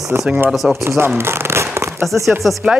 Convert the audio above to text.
Deswegen war das auch zusammen. Das ist jetzt das gleiche.